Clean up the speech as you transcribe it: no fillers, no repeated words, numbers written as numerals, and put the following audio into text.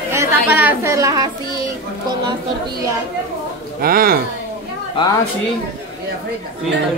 Está para hacerlas así con las tortillas. Ah. Ah, sí. Sí, está bien.